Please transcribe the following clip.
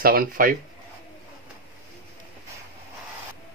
75.